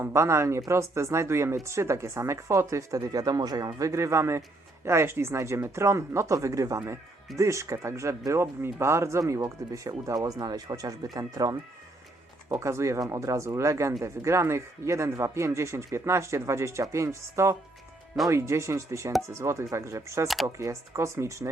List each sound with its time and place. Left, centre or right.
0.0 s a man's voice: right
3.1 s speech: right
3.8 s speech: right
12.5 s a man's voice: right
20.2 s speech: centre
20.6 s speech: right